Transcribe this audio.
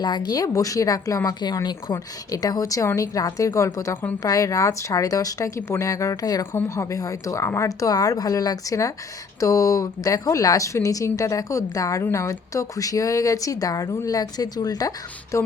লাগিয়ে বসিয়ে রাখলো আমাকে অনেকক্ষণ। এটা হচ্ছে অনেক রাতের গল্প, তখন প্রায় রাত 10:30 কি 10:45 এরকম হবে হয়তো। আমার তো আর ভালো লাগছে না। তো দেখো লাস্ট ফিনিশিংটা দেখো, দারুণ, আমার তো খুশি হয়ে গেছি, দারুণ লাগছে চুলটা। তো।